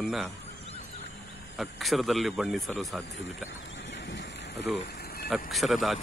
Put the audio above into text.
ಅಕ್ಷರದಲ್ಲಿ ಬಣ್ಣಿಸಲು ಸಾಧ್ಯವಿಲ್ಲ, ಅದು ಅಕ್ಷರದ.